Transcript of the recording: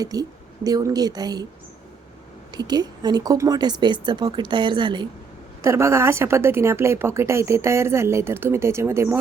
ती देऊन घेत आहे. ठीक आहे, आणि खूप मोठ्या स्पेसचं पॉकेट तयार झालं आहे. तर बघा, अशा पद्धतीने आपलं हे पॉकेट आहे ते तयार झालं आहे. तर तुम्ही त्याच्यामध्ये.